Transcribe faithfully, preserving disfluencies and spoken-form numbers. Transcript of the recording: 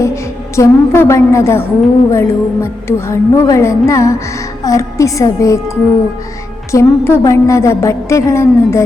ಕೆಂಪು ಬಣ್ಣದ ಹೂವುಗಳು ಮತ್ತು ಹಣ್ಣುಗಳನ್ನು ಅರ್ಪಿಸಬೇಕು. ಕೆಂಪು ಬಣ್ಣದ ಬಟ್ಟೆಗಳನ್ನು.